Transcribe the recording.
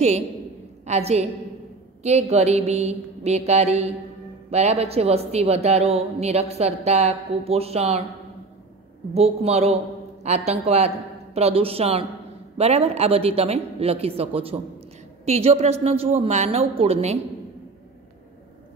છે આજે કે ગરીબી, બેકારી, બરાબર છે, વસ્તી વધારો, નિરક્ષરતા, કુપોષણ, ભૂખમરો, આતંકવાદ, પ્રદૂષણ, બરાબર, આ બધી તમે લખી શકો છો. ત્રીજો પ્રશ્ન જુઓ, માનવ કુળને.